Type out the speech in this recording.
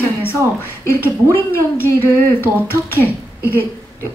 입장에서 이렇게 몰입 연기를 또 어떻게 이게.